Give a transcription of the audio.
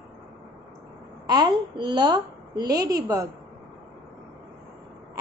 L, L, ladybug.